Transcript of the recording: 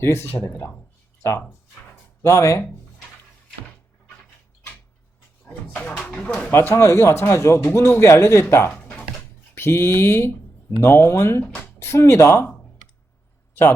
이렇게 쓰셔야 됩니다. 자, 그 다음에 마찬가지, 여기 마찬가지죠. 누구누구에게 알려져 있다. Be known to입니다. 자,